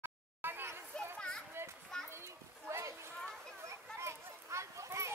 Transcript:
Kamil zmienił płeć.